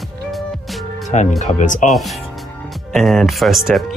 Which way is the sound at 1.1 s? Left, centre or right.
Left.